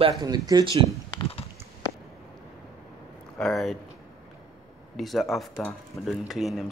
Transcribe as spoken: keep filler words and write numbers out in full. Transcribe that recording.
Back in the kitchen. Alright, this is after I done clean them.